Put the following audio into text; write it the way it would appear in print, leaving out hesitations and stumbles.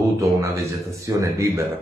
Avuto una vegetazione libera.